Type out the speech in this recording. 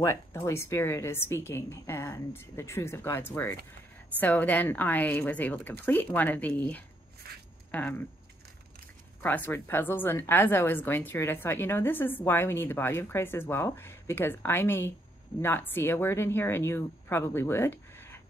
What the Holy Spirit is speaking and the truth of God's word. So then I was able to complete one of the crossword puzzles. And as I was going through it, I thought, you know, this is why we need the body of Christ as well, because I may not see a word in here and you probably would.